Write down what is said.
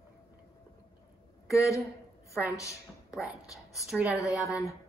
Good French bread, straight out of the oven.